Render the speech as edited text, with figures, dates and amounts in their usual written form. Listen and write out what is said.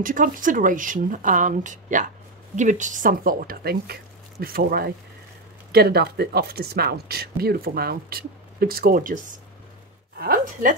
Into consideration and yeah, give it some thought, I think, before I get it off this mount. Beautiful mount. Looks gorgeous. And let's